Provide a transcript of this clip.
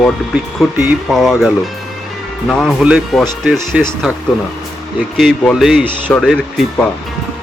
বটবৃক্ষটি পাওয়া গেল, না হলে কষ্টের শেষ থাকতো না। একেই বলে ঈশ্বরের কৃপা।